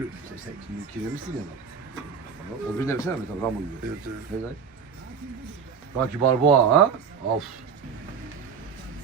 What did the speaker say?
Sen kirlemişsin ya bak. O bir de mesela Rambo gibi. Evet. Evet. Rocky Balboa ha? Of.